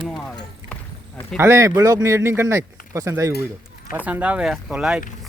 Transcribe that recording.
નો આવે. હાલે, બ્લોગની એડિટિંગ કરી નાખ, પસંદ આવ્યું હોય તો. પસંદ આવે તો લાઈક.